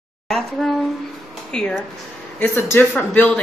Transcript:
Bathroom here. It's a different building.